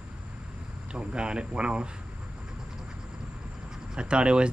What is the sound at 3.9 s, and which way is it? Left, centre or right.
Speech, right.